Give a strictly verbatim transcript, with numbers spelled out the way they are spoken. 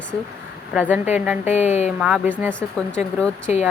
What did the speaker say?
Present ఏంటంటే మా business కొంచెం గ్రోత్ చేయాలి.